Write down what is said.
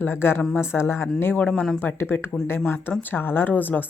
గరం మసాలా అన్నీ కూడా మనం పట్టి పెట్టుకుంటే మాత్రం చాలా రోజులు వస్తాయి.